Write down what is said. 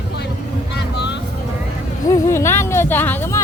นานอยู่จ้ะหาก็มา